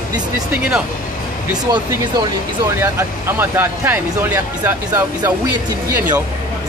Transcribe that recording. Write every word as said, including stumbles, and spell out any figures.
This this thing, you know, this whole thing is only is only a, a, a matter of time. It's only a, it's a, it's a, it's a waiting game, yo. It's